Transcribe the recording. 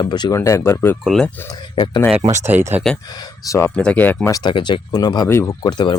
24 ঘন্টা একবার প্রয়োগ করলে একটা না এক মাস স্থায়ী থাকে। সো আপনি তাকে এক মাস তাকে যে কোনোভাবেই ভোগ করতে পারবেন।